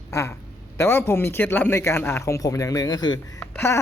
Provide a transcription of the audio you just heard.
แต่ว่าผมมีเคล็ดลับในการอ่านของผมอย่างหนึ่งก็คือ ถ้า